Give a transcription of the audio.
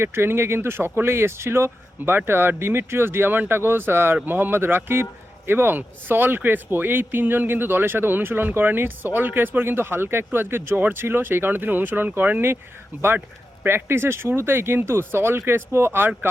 ট্রেনিংয়ে কিন্তু সকলেই এসছিল, বাট ডিমিট্রিওস ডিয়ামান্টাকোস আর মোহাম্মদ রাকিব এবং সল ক্রেসপো এই তিনজন কিন্তু দলের সাথে অনুশীলন করেনি। সল ক্রেসপোর কিন্তু হালকা একটু আজকে জ্বর ছিল, সেই কারণে তিনি অনুশীলন করেননি। বাট প্র্যাকটিসের শুরুতেই কিন্তু সল ক্রেসপো আর